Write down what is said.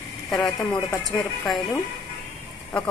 తర్వాత 3 పచ్చిమిరపకాయలు, ఒక